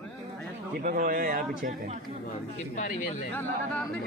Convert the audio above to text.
کیپر کھلویا یار پچھے تے۔ کیپر ہی ویہلے۔